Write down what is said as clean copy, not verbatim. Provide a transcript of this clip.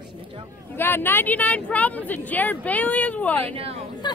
You got 99 problems and Jared Bailey is one. I know.